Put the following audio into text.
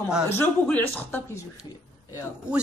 جاوبوا قولي علاش الخطاب كيجيو فيا. يلا. واش.